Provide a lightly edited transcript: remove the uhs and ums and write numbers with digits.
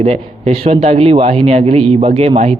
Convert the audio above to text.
ಯಶವಂತ್ ಆಗಲಿ ವಾಹಿನಿ ಆಗಲಿ ಈ ಬಗ್ಗೆ ಮಾಹಿತಿ.